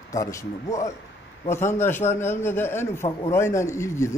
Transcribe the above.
Karışımı. Bu vatandaşların elinde de en ufak orayla ilgili.